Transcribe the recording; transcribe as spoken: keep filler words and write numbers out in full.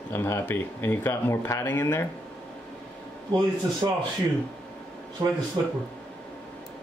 I'm happy. And you've got more padding in there? Well, it's a soft shoe. It's like a slipper.